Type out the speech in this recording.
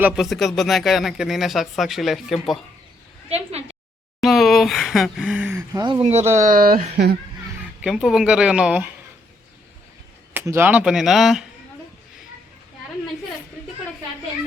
ಎಲ್ಲ ಪುಸ್ತಕದ ಬದನೆಕಾಯಿ ಅನ್ನಕ್ಕೆ ನೀನೇ ಸಾಕ್ಷಿಲೆ ಕೆಂಪು. ಜಂಪ್ ಮಾಡಿ. ಹಾಂ, ಬಂಗಾರ, ಕೆಂಪು ಬಂಗಾರ ಏನು ಜಾಣಪ್ಪ ನೀನ. ಯಾರನ್ನ ಮನುಷ್ಯರ ಪ್ರೀತಿ ಕೊಡಕ್ ಸಾಧ್ಯ.